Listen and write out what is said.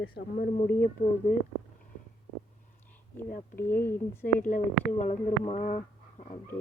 Summer முடிய போகுது. இது அப்படியே இன்சைடில் வச்சு வளர்ந்துருமா?